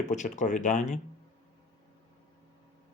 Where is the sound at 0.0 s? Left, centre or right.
Left.